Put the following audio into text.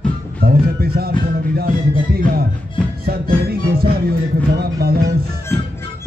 Vamos a empezar con la unidad educativa Santo Domingo Savio de Cochabamba 2.